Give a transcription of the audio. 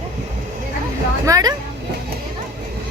ಮಾಡು.